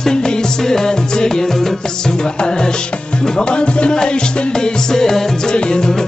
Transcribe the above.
Llisan, Lezzayer ur tessewḥac. Wi bɣan tamɛict n lisan, Lezzayer ur